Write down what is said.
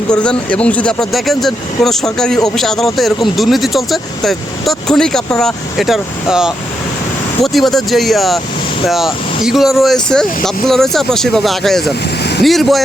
করে দেন। এবং যদি আপনারা দেখেন যে কোনো সরকারি অফিস আদালতে এরকম দুর্নীতি চলছে, তাই তাৎক্ষণিক আপনারা এটার প্রতিবাদের যেই ইগুলো রয়েছে, ধাপগুলো রয়েছে, আপনারা সেভাবে আগায় যান নির্ভয়ে।